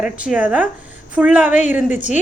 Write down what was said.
வறட்சியாக தான் ஃபுல்லாகவே இருந்துச்சு.